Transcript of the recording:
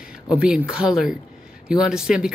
Or being colored. You understand?